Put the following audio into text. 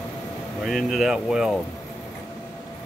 Right into that weld.